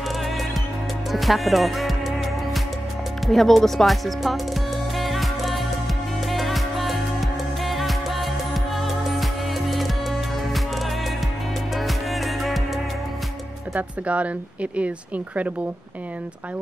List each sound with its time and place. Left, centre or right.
1.1 s music: centre
3.3 s speech: centre
4.9 s music: centre
13.7 s speech: centre